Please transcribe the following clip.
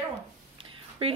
Read.